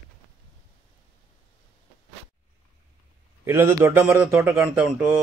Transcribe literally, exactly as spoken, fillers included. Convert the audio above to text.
ಇಲ್ಲೊಂದು ದೊಡ್ಡ ಮರದ ತೋಟ ಕಾಣ್ತಾ ಉಂಟು.